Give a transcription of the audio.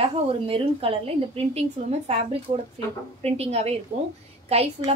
அழகாக ஒரு மெரூன் கலரில் இந்த பிரிண்டிங் ஃபுல்லுமே ஃபேப்ரிக்கோட பிரிண்டிங்காகவே இருக்கும். கை ஃபுல்லாக.